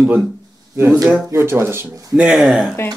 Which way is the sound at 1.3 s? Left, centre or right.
Right.